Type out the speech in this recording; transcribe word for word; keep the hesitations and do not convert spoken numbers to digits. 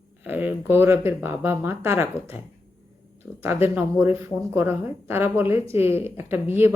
গৌরবের বাবা মা তারা কোথায়? তো তাদের নম্বরে ফোন করা হয়, তারা বলে যে একটা বিয়ে।